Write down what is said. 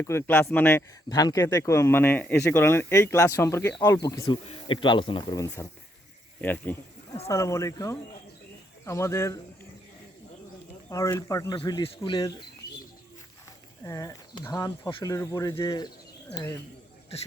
Class মানে ধান খেতে মানে এসে করালেন, এই ক্লাস সম্পর্কে অল্প কিছু একটু আলোচনা করবেন স্যার, এই আর কি। আসসালামু আলাইকুম। আমাদের RL partner field স্কুলের ধান ফসলের উপরে যে একটা